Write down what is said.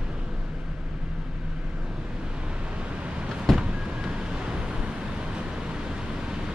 (no speech)